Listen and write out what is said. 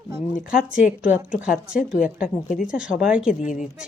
খাচ্ছে, একটু একটু খাচ্ছে, দু একটা মুখে দিচ্ছে, সবাইকে দিয়ে দিচ্ছে।